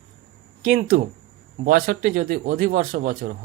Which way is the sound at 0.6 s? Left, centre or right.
Right.